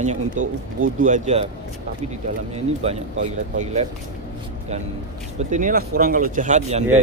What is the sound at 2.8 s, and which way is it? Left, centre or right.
Speech, centre.